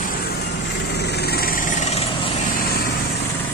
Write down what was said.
(no speech)